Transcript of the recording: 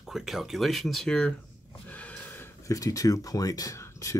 Quick calculations here. 52.2.